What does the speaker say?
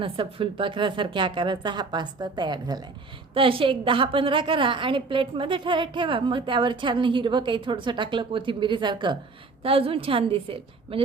असं फुलपाखरासारख्या आकाराचा हा पास्ता तयार झाला आहे. तर असे एक 10-15 करा आणि प्लेटमध्ये ठेवा. मग त्यावर छान हिरवं काही थोडंसं टाकलं कोथिंबिरीसारखं तर अजून छान दिसेल. म्हणजे.